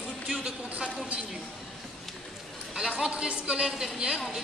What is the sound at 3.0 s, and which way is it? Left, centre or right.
A woman's voice, centre.